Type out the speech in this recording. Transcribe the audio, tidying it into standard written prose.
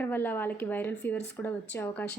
వల్ల వాళ్ళకి viral fevers కూడా వచ్చే అవకాశం.